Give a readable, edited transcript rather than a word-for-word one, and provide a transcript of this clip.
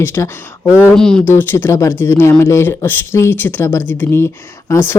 ಇಷ್ಟ. ಓಮ್ದು ಚಿತ್ರ ಬರೆದಿದ್ದೀನಿ, ಆಮೇಲೆ ಶ್ರೀ ಚಿತ್ರ ಬರೆದಿದ್ದೀನಿ.